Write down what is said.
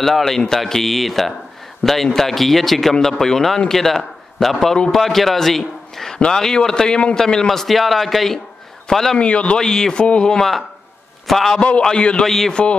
لاړه انطاکیې ته. دا انطاکیه چې کوم ده په یونان کې ده، دا په اروپا کې راځي. نو هغې ورته وي مونږ ته مېلمستیا راکوي. فلم یضیفوهما فابوا ان یضیفوهما.